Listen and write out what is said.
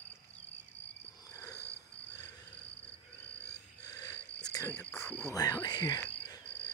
It's kind of cool out here.